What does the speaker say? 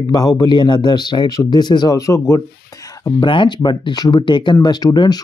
Bahubali and others, right? So this is also a good branch, but it should be taken by students.